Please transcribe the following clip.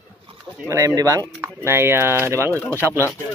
Mấy anh em đi bắn. Nay đi bắn được con sóc nữa.